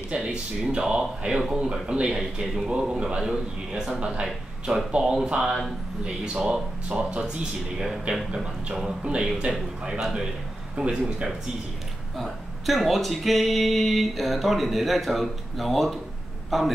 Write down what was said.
即係你選咗係一個工具，咁你係其實用嗰個工具或者議員嘅身份係再幫翻你所支持你嘅民眾咯。咁你要即係回饋翻俾佢哋，咁佢先會繼續支持你。啊，即係我自己多年嚟咧，就由我8年。